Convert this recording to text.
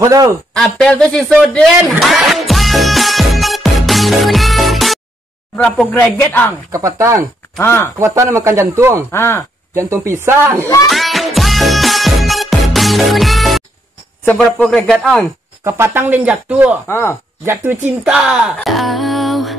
Apo tu? Apel tu siso den. Barapo greget ang? Kapatang. Ha. Kapatang makan jantuang. Ha. Jantuang pisang. Sabarapo greget ang? Kapatang den jatuah. Ha. Jatuah cinta. Kau